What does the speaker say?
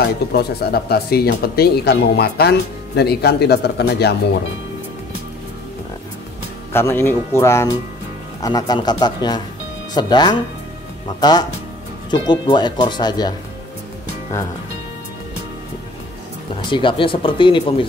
Itu proses adaptasi. Yang penting ikan mau makan dan ikan tidak terkena jamur. Nah, karena ini ukuran anakan kataknya sedang, maka cukup 2 ekor saja. Nah, sigapnya seperti ini pemirsa.